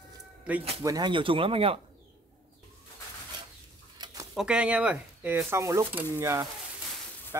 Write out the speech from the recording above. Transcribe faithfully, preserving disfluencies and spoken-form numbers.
Đây vườn hay nhiều trùng lắm anh em ạ. Ok anh em ơi, thì sau một lúc mình đã